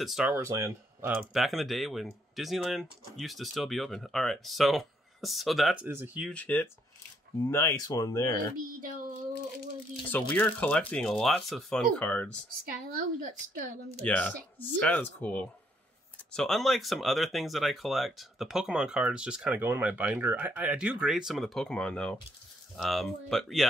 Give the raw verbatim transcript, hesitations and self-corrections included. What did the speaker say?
At Star Wars Land, uh, back in the day when Disneyland used to still be open. All right, so so that is a huge hit. Nice one there. So we are collecting lots of fun Ooh, cards. Skyla, we got Skyla. Yeah, Skyla's cool. So unlike some other things that I collect, the Pokemon cards just kind of go in my binder. I, I do grade some of the Pokemon though. Um, but yeah.